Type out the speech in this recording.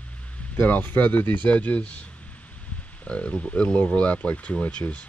Then I'll feather these edges. It'll overlap like 2 inches.